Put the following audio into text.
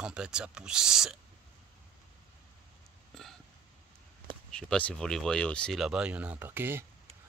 Trompettes, ça pousse. Je sais pas si vous les voyez aussi là-bas, il y en a un paquet.